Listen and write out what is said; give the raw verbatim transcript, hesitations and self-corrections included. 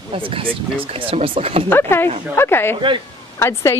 As customers, customers look on the Okay, okay. Okay. I'd say.